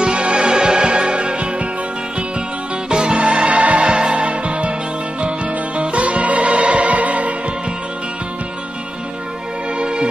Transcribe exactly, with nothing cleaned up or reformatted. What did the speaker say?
(no speech)